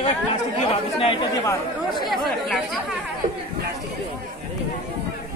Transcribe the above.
Plastic দিয়ে বাঁধিস না, এটা দিয়ে বাঁধ। প্লাস্টিক।